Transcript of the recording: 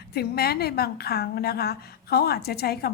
ถึงแม้ในบางครั้งนะคะ เขาอาจจะใช้คำ